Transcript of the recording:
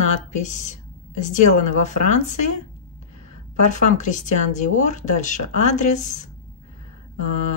Надпись «Сделано во Франции». Парфам Кристиан Диор. Дальше адрес.